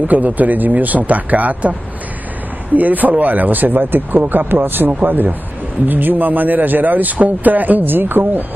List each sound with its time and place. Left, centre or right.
0.1 s speech: right
2.7 s speech: right